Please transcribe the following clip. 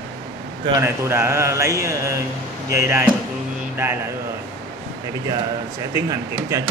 Cơ này tôi đã lấy dây đai và tôi đai lại rồi. Thì bây giờ sẽ tiến hành kiểm tra.